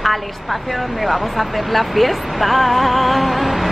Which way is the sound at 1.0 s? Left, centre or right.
Centre.